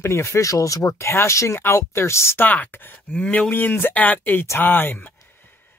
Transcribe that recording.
Company officials were cashing out their stock millions at a time.